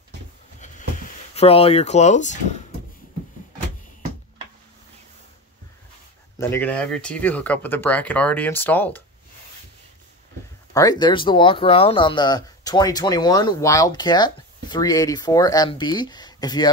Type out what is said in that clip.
for all your clothes. Then you're going to have your TV hook up with the bracket already installed. All right, there's the walk around on the 2021 Wildcat 384 MB. If you have